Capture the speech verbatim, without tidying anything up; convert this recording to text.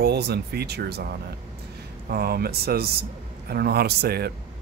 And features on it. Um, it says, I don't know how to say it.